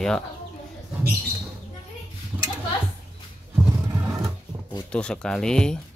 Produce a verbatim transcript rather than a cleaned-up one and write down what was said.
Ya, utuh sekali.